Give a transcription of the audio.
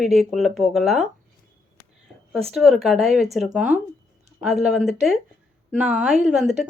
வீடியோக்குள்ளே போகலாம். ஃபஸ்ட்டு ஒரு கடாய் வச்சுருக்கோம். அதில் வந்துட்டு நான் ஆயில் வந்துட்டு.